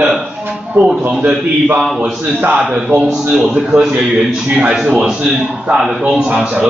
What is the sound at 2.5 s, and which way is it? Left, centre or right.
Speech, centre.